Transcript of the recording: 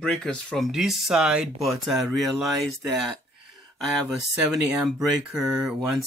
Breakers from this side, but I realized that I have a 70 amp breaker, one.